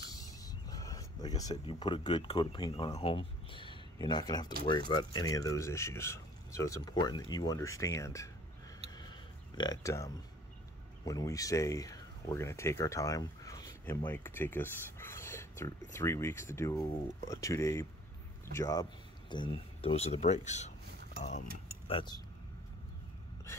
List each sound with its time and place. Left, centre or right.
0.1 s speech: centre
8.9 s a sound: centre
11.1 s speech: centre